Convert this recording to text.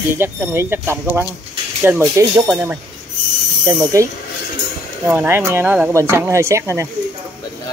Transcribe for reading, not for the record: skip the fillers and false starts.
Gì chắc em nghĩ chắc tầm có khoảng trên 10 kg chút anh em ơi. Trên 10 kg. Nhưng mà nãy em nghe nói là cái bình xăng nó hơi sét anh em.